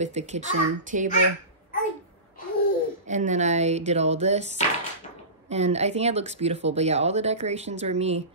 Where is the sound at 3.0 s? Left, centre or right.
Right.